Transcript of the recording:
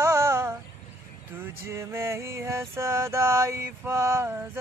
तुझ में ही है सदा हिफाजत।